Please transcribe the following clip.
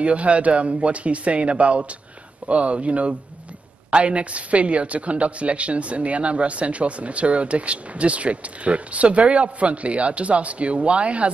You heard what he's saying about, INEC's failure to conduct elections in the Anambra Central Senatorial District. Correct. So very upfrontly, I'll just ask you, why has